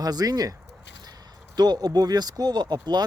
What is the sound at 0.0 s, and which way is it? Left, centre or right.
Speech, right.